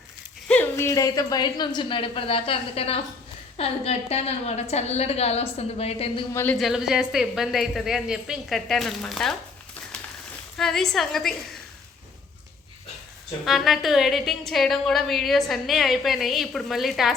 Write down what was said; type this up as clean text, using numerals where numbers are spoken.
వీడైతే బయట నుంచి ఉన్నాడు ఇప్పటిదాకా, అందుకని అది కట్టాను అనమాట. చల్లటి గాలి వస్తుంది బయట, ఎందుకు మళ్ళీ జలుబు చేస్తే ఇబ్బంది అవుతుంది అని చెప్పి ఇంక కట్టాను అనమాట. అది సంగతి. అన్నట్టు ఎడిటింగ్ చేయడం కూడా వీడియోస్ అన్నీ అయిపోయినాయి. ఇప్పుడు మళ్ళీ టాస్క్.